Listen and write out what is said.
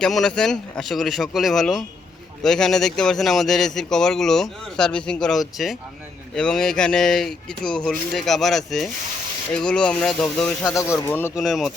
কেমন আছেন? আশা করি সকলে ভালো। তো এখানে দেখতে পাচ্ছেন আমাদের এসির কভারগুলো সার্ভিসিং করা হচ্ছে এবং এখানে কিছু হলুদে কাভার আছে, এগুলো আমরা ধবধবে সাদা করব নতুনের মতো।